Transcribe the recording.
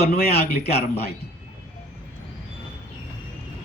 ಅನ್ವಯ ಆಗಲಿಕ್ಕೆ ಆರಂಭ ಆಯಿತು.